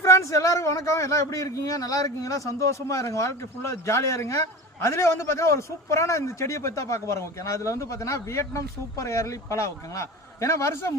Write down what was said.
Friends, எல்லாரும் வணக்கம். எல்லாம் எப்படி இருக்கீங்க? நல்லா இருக்கீங்களா? சந்தோஷமா இருங்க, வாழ்க்கை ஃபுல்லாக ஜாலியாக இருங்க. அதுலேயே வந்து பார்த்தீங்கன்னா ஒரு சூப்பரான இந்த செடியை பற்றி தான் பார்க்க போகிறோம். ஓகேங்களா? அதில் வந்து பார்த்தீங்கன்னா Vietnam super early பலா. ஓகேங்களா? ஏன்னா வருஷம்